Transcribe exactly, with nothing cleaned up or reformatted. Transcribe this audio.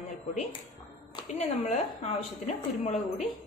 മഞ്ഞൾപ്പൊടി, പിന്നെ നമ്മൾ ആവശ്യത്തിന് കുരുമുളക് പൊടി.